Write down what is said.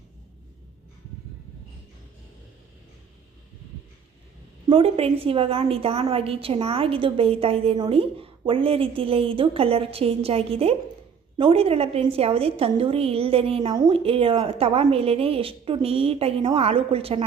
ನೋಡಿ ಫ್ರೆಂಡ್ಸ್, ಇವಾಗ ನಿಧಾನವಾಗಿ ಚೆನ್ನಾಗಿದು ಬೇಯ್ತಾ ಇದೆ ನೋಡಿ. ಒಳ್ಳೆ ರೀತಿಯಲ್ಲೇ ಇದು ಕಲರ್ ಚೇಂಜ್ ಆಗಿದೆ. ನೋಡಿದ್ರಲ್ಲ ಫ್ರೆಂಡ್ಸ್, ಯಾವುದೇ ತಂದೂರಿ ಇಲ್ಲದೇ ನಾವು ತವಾ ಮೇಲೇ ಎಷ್ಟು ನೀಟಾಗಿ ನಾವು ಆಲೂ ಕುಲ್ಚನ.